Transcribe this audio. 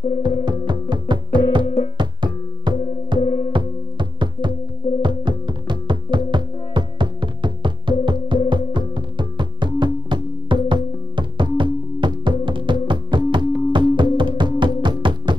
(no speech)